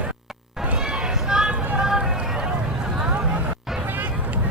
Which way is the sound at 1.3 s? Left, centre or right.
Centre.